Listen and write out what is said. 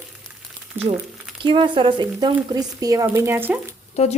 જો, કેવા સરસ એકદમ ક્રિસ્પી એવા બન્યા છે. તો.